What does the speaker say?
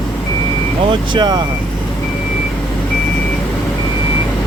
Молодчага.